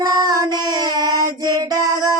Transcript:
ಜಿಡ್ಡಗ.